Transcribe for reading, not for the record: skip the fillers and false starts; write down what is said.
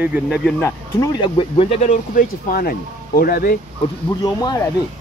Byonna byonna tunuulira gwe njagala olukuba ekifaananyi olabe, buli omu alabe.